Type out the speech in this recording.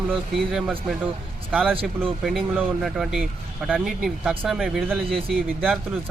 Fee reimbursement, స్కాలర్షిప్లు పెండింగ్లో ఉన్నటువంటి వాటన్నిటిని తక్షణమే విడుదల చేసి విద్యార్థులు.